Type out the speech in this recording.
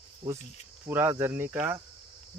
उस पूरा जर्नी का।